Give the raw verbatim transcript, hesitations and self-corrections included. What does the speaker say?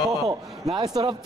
お、ナイストラップ。